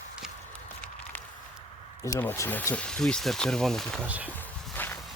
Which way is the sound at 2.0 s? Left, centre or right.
Centre.